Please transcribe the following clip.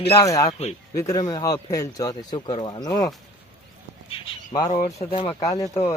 બગડાવે આખું. વિક્રમે હાવ ફેલ ચોથે, શું કરવાનું? મારો વર્ષ એમાં કાલે તો.